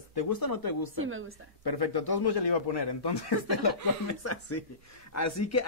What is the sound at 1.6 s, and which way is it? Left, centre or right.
A man's voice, left.